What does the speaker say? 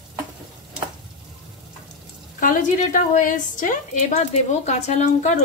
কালো জিরেটা হয়ে এসছে, এবার দেব কাঁচা লঙ্কা,